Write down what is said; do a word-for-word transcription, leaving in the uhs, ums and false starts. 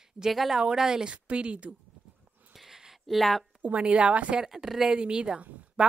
Llega la hora del Espíritu. La humanidad va a ser redimida.